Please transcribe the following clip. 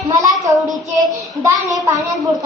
मला चवळीचे दाणे पाण्यात बुडतात.